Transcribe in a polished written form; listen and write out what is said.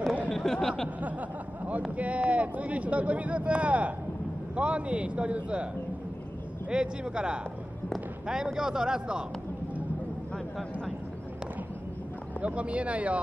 オッケー、次一組ずつ、コンに一人ずつ。 A チームからタイム競争ラスト。タイムタイムタイム。横見えないよ。